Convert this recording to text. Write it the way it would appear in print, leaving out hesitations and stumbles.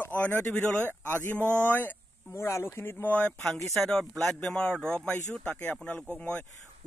অন্য এটি ভিডিঅ'লৈ। আজি মই মোৰ আলুখিনিত মই ফাংগিচাইডৰ ব্লাইট বেমাৰৰ দৰৱ মাৰিছোঁ, তাকে আপোনালোকক মই।